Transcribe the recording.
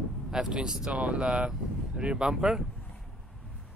I have to install a rear bumper.